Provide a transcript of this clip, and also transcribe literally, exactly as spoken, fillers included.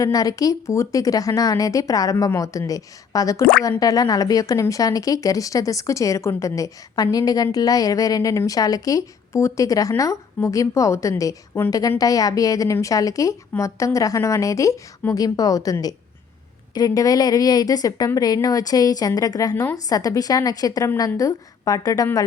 రెండున్నరకి పూర్తి గ్రహణం అనేది ప్రారంభమవుతుంది. పదకొండు గంటల నలభై ఒక్క నిమిషానికి గరిష్ట దశకు చేరుకుంటుంది. పన్నెండు గంటల ఇరవై రెండు నిమిషాలకి పూర్తి గ్రహణం ముగింపు అవుతుంది. ఒంటి గంట యాభై ఐదు నిమిషాలకి మొత్తం గ్రహణం అనేది ముగింపు అవుతుంది. రెండు వేల ఇరవై ఐదు సెప్టెంబర్ ఏడున వచ్చే ఈ చంద్రగ్రహణం శతభిష నక్షత్రం నందు పట్టడం వల్ల.